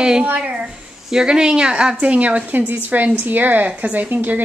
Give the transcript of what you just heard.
Water. You're gonna have to hang out with Kenzie's friend Tierra, because I think you're